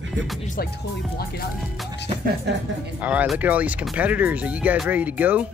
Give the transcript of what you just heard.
You just like totally block it out. All right, look at all these competitors. Are you guys ready to go?